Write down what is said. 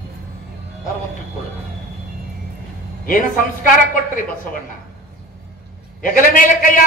ಧರ್ಮ ತಿಳ್ಕೊಳ್ಳಿ. ಏನು ಸಂಸ್ಕಾರ ಕೊಟ್ರಿ ಬಸವಣ್ಣ? ಹೆಗಲ ಮೇಲೆ ಕೈಯ.